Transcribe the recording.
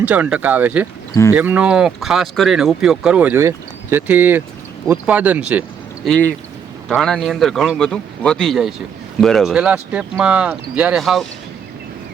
55% આવે છે. એમનો ખાસ કરીને ઉપયોગ કરવો જોઈએ, જેથી ઉત્પાદન છે એ ધાણાની અંદર ઘણું બધું વધી જાય છે. છેલ્લા સ્ટેપમાં જ્યારે હાવ.